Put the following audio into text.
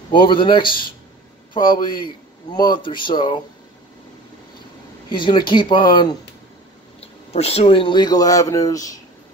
Well, over the next probably month or so, he's going to keep on pursuing legal avenues.